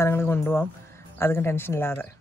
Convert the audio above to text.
സാധനങ്ങൾ കൊണ്ടുപോകാം, അധികം ടെൻഷൻ ഇല്ലാതെ.